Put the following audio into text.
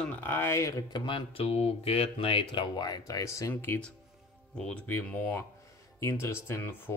I recommend to get Nitra White. I think it would be more interesting for